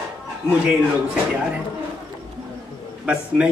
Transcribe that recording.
मुझे इन लोगों से प्यार है, बस मैं।